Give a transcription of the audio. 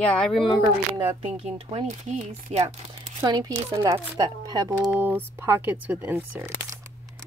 Yeah, I remember reading that thinking 20 piece. Yeah, 20 piece, and that's that Pebblez Pockets with Inserts.